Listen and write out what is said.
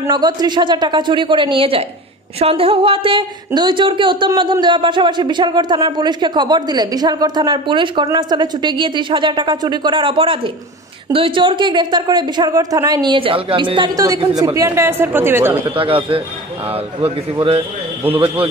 নগদ 30,000 টাকা চুরি করে নিয়ে যায়। সন্দেহ হওয়াতে দুই চোরকে উত্তম মাধ্যম দেওয়ার পাশাপাশি বিশালগড় থানার পুলিশকে খবর দিলে বিশালগড় থানার পুলিশ ঘটনাস্থলে ছুটে গিয়ে 30,000 টাকা চুরি করার অপরাধে দুই চোরকে গ্রেফতার করে বিশালগড় থানায় নিয়ে যায়। বিস্তারিত দেখুন সিপ্রিয়ান ডায়াসের প্রতিবেদনে। টাকা আছে আর পুরো গেছি পরে বন্ধু।